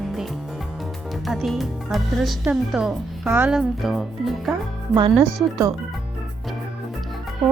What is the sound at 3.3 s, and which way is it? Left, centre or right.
Speech, right.